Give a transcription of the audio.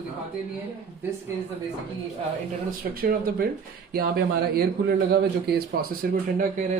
दिखाते भी हैं। This is the basically internal structure of the build. यहाँ पे हमारा एयर कूलर लगा हुआ है जो कि इस प्रोसेसर को ठंडा कर रहा है।